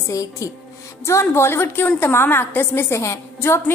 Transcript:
से एक थी। जॉन बॉलीवुड के उन तमाम एक्टर्स में से हैं जो अपने